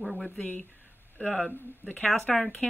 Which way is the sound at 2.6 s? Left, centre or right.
Centre.